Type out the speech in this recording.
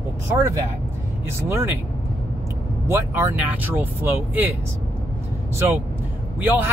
Well, part of that is learning what our natural flow is. So we all